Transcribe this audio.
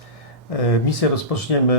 Misję rozpoczniemy.